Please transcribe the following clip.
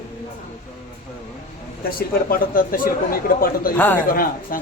तहसीलकडे पाठवतात, तहसीलकडून इकडे पाठवतात, इकडे. हां, सांगा.